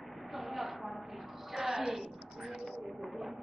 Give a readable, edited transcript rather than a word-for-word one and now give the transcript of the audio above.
重要关键。对。